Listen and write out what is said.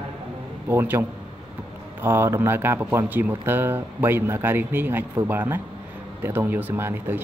បងចង់ដំណើរការប្រព័ន្ធបញ្ជាម៉ូទ័រ3ដំណើរការរៀងគ្នាយើងអាចធ្វើបានណាតាក់ទងយកសីមានេះទៅ។